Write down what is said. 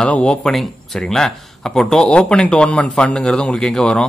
அதான் ஓப்பனிங், சரிங்களா? அப்போ ஓப்பனிங் டோர்னமெண்ட் ஃபண்டுங்கிறது உங்களுக்கு எங்கே வரும்?